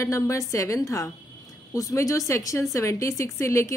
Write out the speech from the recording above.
number 7 था उसमें जो सेक्शन 76 से लेके